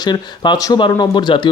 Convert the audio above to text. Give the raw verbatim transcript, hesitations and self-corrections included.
পাঁচশো বারো নম্বর জাতীয়।